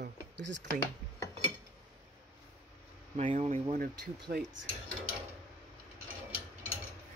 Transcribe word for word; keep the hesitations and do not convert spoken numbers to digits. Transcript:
This is clean. My only one of two plates.